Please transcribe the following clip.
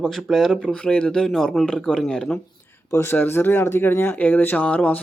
പക്ഷേ player prefer ചെയ്തത് normal recovering ആയിരുന്നു. ഇപ്പോൾ സർജറി നടത്തി കഴിഞ്ഞാൽ ഏകദേശം 6 മാസം.